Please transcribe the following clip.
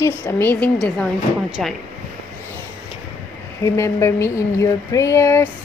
Amazing design पहुँचाएँ। Remember me in your prayers.